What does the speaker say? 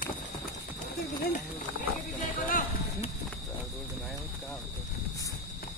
Road बनाए हो का।